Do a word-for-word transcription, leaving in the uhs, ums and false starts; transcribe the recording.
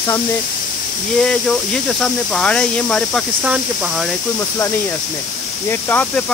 सामने ये जो ये जो सामने पहाड़ है, ये हमारे पाकिस्तान के पहाड़ है, कोई मसला नहीं है इसमें। ये टॉप पे।